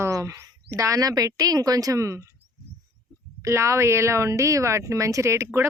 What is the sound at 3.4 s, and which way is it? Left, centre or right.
Speech, right.